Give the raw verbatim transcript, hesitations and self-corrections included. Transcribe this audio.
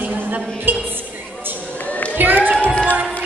The pink skirt. Here to perform.